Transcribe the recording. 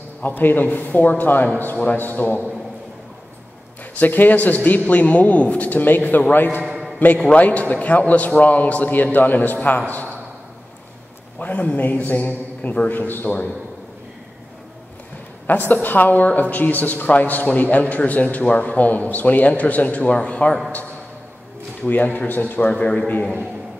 I'll pay them 4 times what I stole. Zacchaeus is deeply moved to make right the countless wrongs that he had done in his past. What an amazing conversion story. That's the power of Jesus Christ when he enters into our homes, when he enters into our heart, until he enters into our very being.